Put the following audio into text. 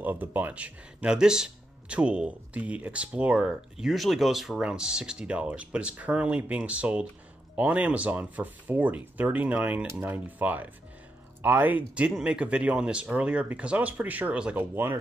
Of the bunch. Now this tool, the Xplorer, usually goes for around $60, but is currently being sold on Amazon for $39.95. I didn't make a video on this earlier because I was pretty sure it was like a $1 or